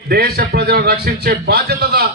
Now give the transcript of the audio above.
దేశ ప్రజలను రక్షించే బాధ్యత.